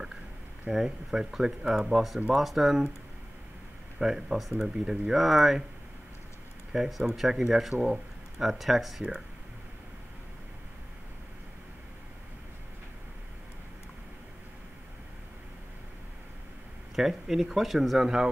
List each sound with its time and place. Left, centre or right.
0.7 s speech: centre
4.0 s speech: centre
6.7 s speech: centre
16.9 s speech: centre